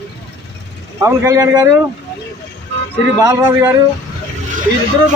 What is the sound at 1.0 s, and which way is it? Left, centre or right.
Speech, centre.